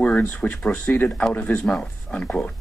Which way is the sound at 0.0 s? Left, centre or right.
Centre.